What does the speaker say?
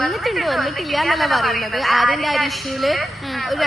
വന്നിട്ടുണ്ട്, വന്നിട്ടില്ല എന്നല്ല പറയുന്നത്. ആര്യന്റെ ആ ഒരു ഇഷ്യൂല് ഒരു